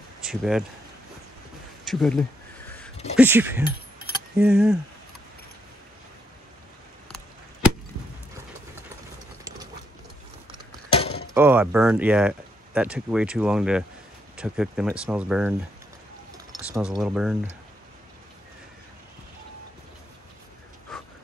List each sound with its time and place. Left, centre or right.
0.2 s speech: centre
1.9 s speech: centre
10.9 s a sound: centre
11.3 s speech: centre
17.0 s speech: centre